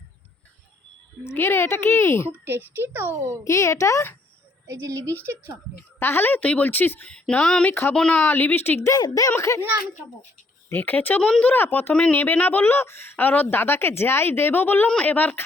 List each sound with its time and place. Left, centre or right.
1.2 s speech: left
2.4 s a child's voice: right
3.4 s speech: left
4.6 s a child's voice: right
6.0 s speech: left
7.1 s a sound: centre
7.7 s speech: left
7.9 s a sound: centre
8.2 s speech: left
9.3 s speech: left
9.6 s a child's voice: right
10.7 s speech: left
11.2 s a sound: centre
11.5 s speech: left